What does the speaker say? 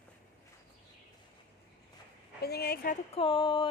เป็นยังไงคะทุกค